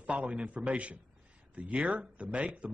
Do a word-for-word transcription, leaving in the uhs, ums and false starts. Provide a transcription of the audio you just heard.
Following information: the year, the make, the